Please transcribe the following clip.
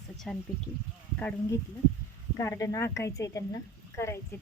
असं छानपैकी काढून घेतलं. गार्डन आखायचं आहे त्यांना, करायचे.